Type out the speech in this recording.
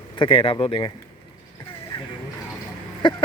ถ้าแกรับรถเองไหม ไม่รู้ถาม